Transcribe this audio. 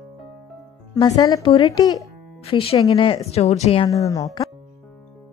മസാല പുരട്ടി ഫിഷ് എങ്ങനെ സ്റ്റോർ ചെയ്യാമെന്ന് നോക്കാം.